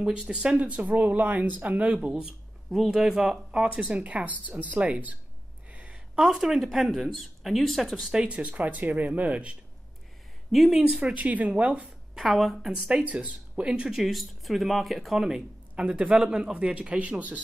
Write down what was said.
In which descendants of royal lines and nobles ruled over artisan castes and slaves. After independence, a new set of status criteria emerged. New means for achieving wealth, power, and status were introduced through the market economy and the development of the educational system.